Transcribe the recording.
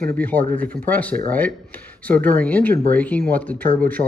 Going to be harder to compress it, right? So during engine braking, what the turbocharger